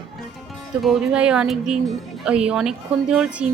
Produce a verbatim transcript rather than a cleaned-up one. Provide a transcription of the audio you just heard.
তো বৌদিভাই অনেক দিন ওই অনেকক্ষণ ধরে।